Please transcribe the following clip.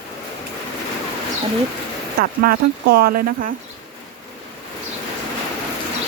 อันนี้ตัดมาทั้งกอเลยนะคะ